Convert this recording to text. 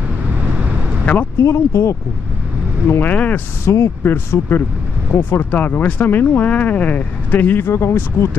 Ela pula um pouco, não é super, super confortável, mas também não é terrível igual um scooter.